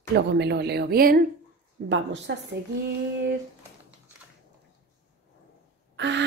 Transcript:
Luego me lo leo bien. Vamos a seguir.